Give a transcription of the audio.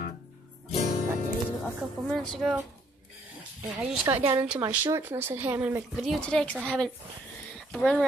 Not days, but a couple minutes ago. And I just got down into my shorts and I said, hey, I'm going to make a video today because I haven't run.